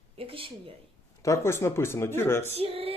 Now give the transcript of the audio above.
Якийсь AI. Так ось написано T-Rex. T-Rex.